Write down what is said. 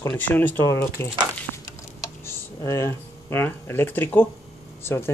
Conexiones, todo lo que es eléctrico se va a tener.